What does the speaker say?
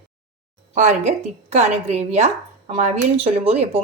பாருங்கள், திக்கான கிரேவியாக நம்ம அவியல்னு சொல்லும்போது எப்போவுமே.